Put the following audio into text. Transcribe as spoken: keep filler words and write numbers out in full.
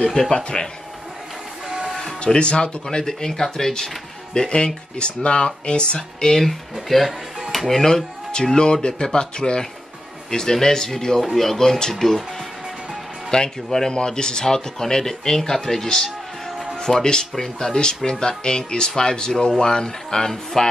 The paper tray. So this is how to connect the ink cartridge. The ink is now in, in okay. We know to load the paper tray is the next video we are going to do. Thank you very much. This is how to connect the ink cartridges for this printer. This printer ink is five zero one and five.